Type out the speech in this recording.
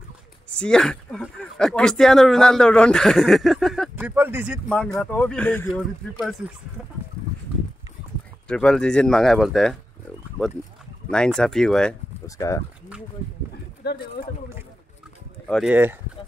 CR Cristiano Ronaldo Ronaldo। Triple digit मांग रहा था, वो भी नहीं दिया, वो भी 666। ट्रिपल डिजिट मांगा है बोलते हैं, बहुत नाइंसाफी हुआ है उसका। और ये।